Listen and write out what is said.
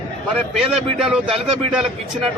మరి పేద బిడ్డలు, దళిత బిడ్డలకు ఇచ్చినటువంటి.